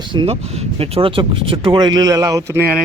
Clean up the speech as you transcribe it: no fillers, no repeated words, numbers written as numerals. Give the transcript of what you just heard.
వస్తుందో మీరు చూడొచ్చు. చుట్టూ కూడా ఇల్లులు ఎలా అవుతున్నాయి అనేది.